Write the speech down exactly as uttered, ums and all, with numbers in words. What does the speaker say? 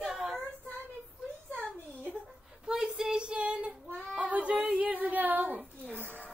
The first time it freeze on me. PlayStation! Wow. Over thirty years ago. Working.